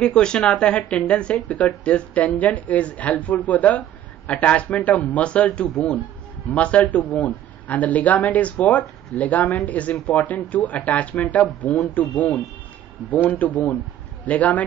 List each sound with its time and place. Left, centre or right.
0.0 s a man's voice: centre